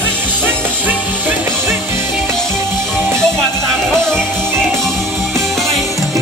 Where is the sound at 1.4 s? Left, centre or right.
Right.